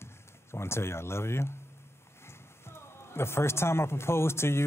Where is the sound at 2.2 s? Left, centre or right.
Left.